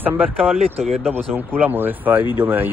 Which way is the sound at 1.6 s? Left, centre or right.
Right.